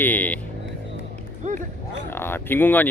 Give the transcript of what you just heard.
아, 빈 공간이.